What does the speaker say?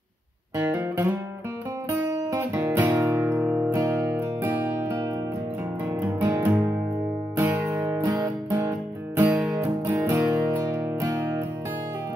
(no speech)